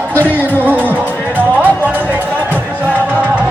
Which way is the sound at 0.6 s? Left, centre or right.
Right.